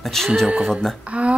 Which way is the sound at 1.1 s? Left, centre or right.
Right.